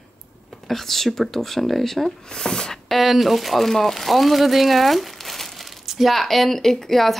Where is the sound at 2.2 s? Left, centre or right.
Centre.